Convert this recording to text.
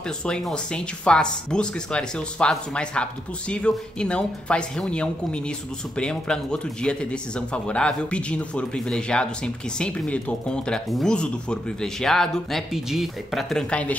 Pessoa inocente faz, busca esclarecer os fatos o mais rápido possível e não faz reunião com o ministro do Supremo para no outro dia ter decisão favorável, pedindo foro privilegiado, sempre que sempre militou contra o uso do foro privilegiado, né? Pedir para trancar a investigação.